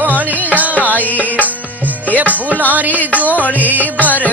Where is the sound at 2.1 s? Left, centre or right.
Right.